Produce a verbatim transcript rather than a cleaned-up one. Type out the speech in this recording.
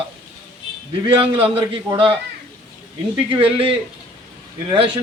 దివ్యాంగులందరికీ కూడా ఇంటికి వెళ్ళి ఈ రేషన్.